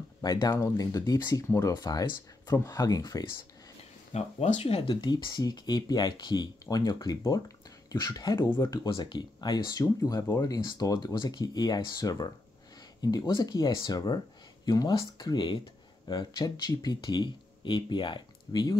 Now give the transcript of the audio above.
By downloading the DeepSeek model files from Hugging Face. Now, once you have the DeepSeek API key on your clipboard, you should head over to Ozeki. I assume you have already installed the Ozeki AI server. In the Ozeki AI server, you must create a ChatGPT API. We use